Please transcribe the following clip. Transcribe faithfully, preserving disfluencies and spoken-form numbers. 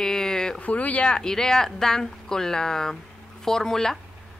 Eh, Furuya y Rea dan con la fórmula.